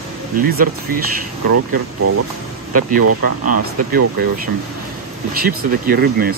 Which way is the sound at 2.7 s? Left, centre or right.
Right.